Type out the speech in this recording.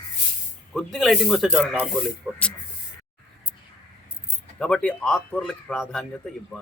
కొద్దిగా లైటింగ్ వస్తే చాలండి, ఆకుకూరలు లేచిపోతుంది మనకి. కాబట్టి ఆకుకూరలకి ప్రాధాన్యత ఇవ్వాలి.